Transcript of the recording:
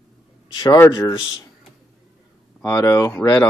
Chargers auto, red.